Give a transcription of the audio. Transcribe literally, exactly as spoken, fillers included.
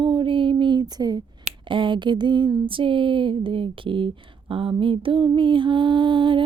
মরি মিছে, একদিন চেয়ে দেখি আমি তুমি হারা।